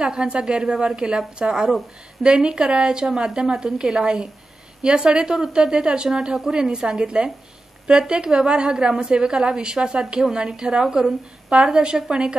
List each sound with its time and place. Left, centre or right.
0.0 s a woman's voice: centre